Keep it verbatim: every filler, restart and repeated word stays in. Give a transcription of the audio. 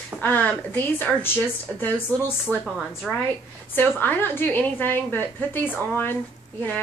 Um, these are just those little slip-ons, right? So if I don't do anything but put these on, you know,